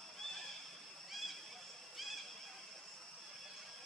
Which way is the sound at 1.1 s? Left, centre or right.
Centre.